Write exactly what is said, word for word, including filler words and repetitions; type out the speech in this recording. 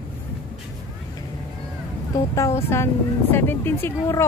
two thousand seventeen siguro.